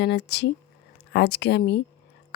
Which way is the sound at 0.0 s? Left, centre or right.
Left.